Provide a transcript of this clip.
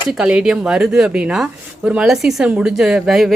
caladium வருது அப்படின்னா ஒரு மழை சீசன் முடிஞ்ச